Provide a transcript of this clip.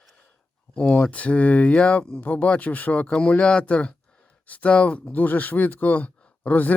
От, я побачив, що акумулятор став дуже швидко розряджатися.